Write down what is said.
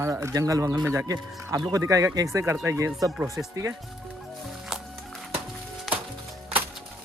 जंगल वंगल में जाके आप लोग को दिखाएगा कैसे करता है ये सब प्रोसेस, ठीक है।